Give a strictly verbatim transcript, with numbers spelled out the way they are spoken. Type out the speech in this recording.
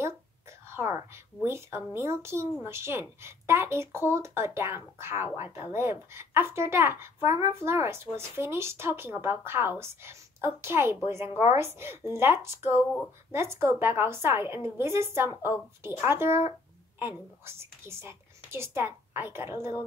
Milk her with a milking machine. That is called a dam cow, I believe. After that, Farmer Flores was finished talking about cows. Okay, boys and girls, let's go let's go back outside and visit some of the other animals, he said. Just then, I got a little